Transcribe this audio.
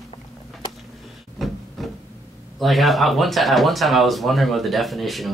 Like, at one time I was wondering what the definition